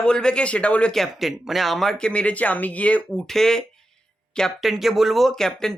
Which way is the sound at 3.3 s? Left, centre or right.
Centre.